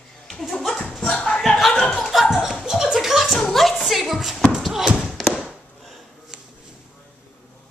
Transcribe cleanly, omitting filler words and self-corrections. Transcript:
What the? Oh my gosh, a lightsaber!